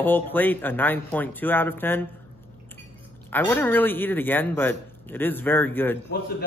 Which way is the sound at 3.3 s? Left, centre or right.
Centre.